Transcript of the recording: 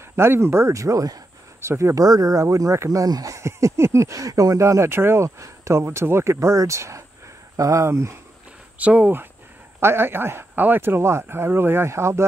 Not even birds, really. So if you're a birder, I wouldn't recommend going down that trail to look at birds. So I liked it a lot. I'll